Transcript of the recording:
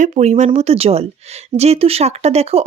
পরিমাণ মতো জল। যেহেতু শাকটা দেখো।